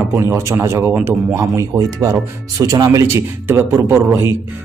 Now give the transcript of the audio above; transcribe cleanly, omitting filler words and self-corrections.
ପୁଣି ଅର୍ଚ୍ଚନା ଜଗବନ୍ଧୁ ମୁହାଁମୁହିଁ ହୋଇଥିବାର ସୂଚନା ମିଳିଛି। ତେବେ ପୂର୍ବରୁ ରହି।